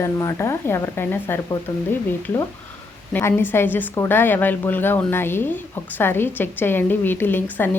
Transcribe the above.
అనమాట, ఎవరికైనా సరిపోతుంది. వీటిలో అన్ని సైజెస్ కూడా అవైలబుల్గా ఉన్నాయి. ఒకసారి చెక్ చేయండి. వీటి లింక్స్ అన్ని.